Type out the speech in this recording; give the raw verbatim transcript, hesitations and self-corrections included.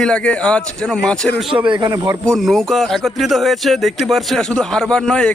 লাগে। আজ যেন মাছের উৎসবে এখানে ভরপুর নৌকা একত্রিত হয়েছে, দেখতে পাচ্ছেন। শুধু হারবার নয়।